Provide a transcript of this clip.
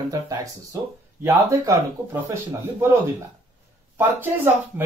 Taxes ಯಾವುದೇ ಕಾರಣಕ್ಕೂ profession ಅಲ್ಲಿ ಬರೋದಿಲ್ಲ. Purchase of.